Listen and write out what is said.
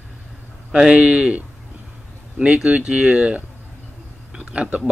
ហើយនេះគឺជាអត្ថប